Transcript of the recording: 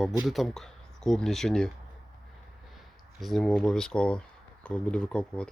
Буде там клубні чи ні. Зніму обов'язково, коли буду викопувати.